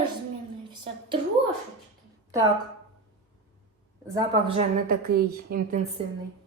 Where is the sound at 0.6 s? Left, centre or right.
Centre.